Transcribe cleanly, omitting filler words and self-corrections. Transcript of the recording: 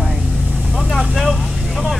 Come now, Phil. Come on.